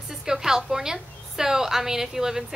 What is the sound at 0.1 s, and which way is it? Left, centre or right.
A woman's voice, centre.